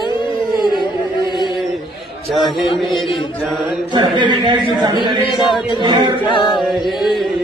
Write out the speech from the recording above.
चाहे मेरी जान। चाहे।